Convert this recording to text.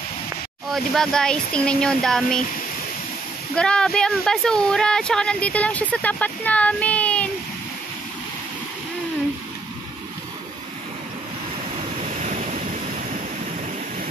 Oh, di ba guys, tingnan nyo ang dami. Grabe ang basura. Tsaka nandito lang siya sa tapat namin.